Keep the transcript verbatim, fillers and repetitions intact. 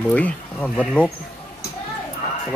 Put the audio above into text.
Mới, còn vân lốp.